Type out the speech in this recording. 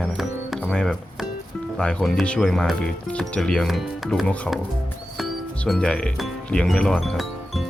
นะครับทำให้แบบ หลายคนที่ช่วยมาหรือคิดจะเลี้ยงลูกนกเขา ส่วนใหญ่เลี้ยงไม่รอดนะครับ